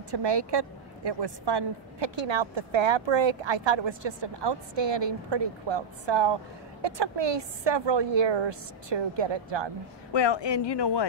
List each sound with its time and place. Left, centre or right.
0.1 s a woman's voice: right
10.1 s a woman's voice: left